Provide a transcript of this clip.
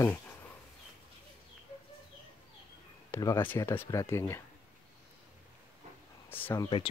Terima kasih atas perhatiannya. Sampai jumpa.